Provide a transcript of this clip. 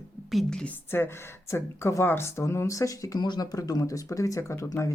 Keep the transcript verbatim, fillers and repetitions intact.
Підлість, це, це коварство. Ну, все, що тільки можна придумати. Ось подивіться, яка тут навіть.